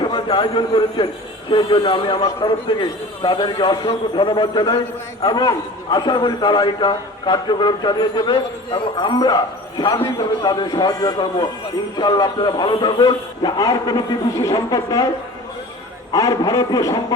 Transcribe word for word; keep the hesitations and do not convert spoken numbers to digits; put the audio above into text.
যে আয়োজন করেছেন, সেই জন্য আমি আমার তরফ থেকে তাদেরকে অসংখ্য ধন্যবাদ জানাই এবং আশা করি তারা এটা কার্যক্রম চালিয়ে যাবে এবং আমরা সার্বিকভাবে তাদের সহযোগিতা করবো ইনশাল্লাহ। আপনারা ভালো থাকুন। যে আর কোনো বিদেশি সম্পদ নয়, আর ভারতীয় সম্পদ।